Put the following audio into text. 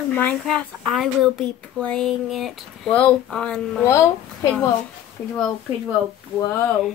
Minecraft, I will be playing it Whoa. On my Whoa. Page whoa. Page whoa. Page whoa. Whoa.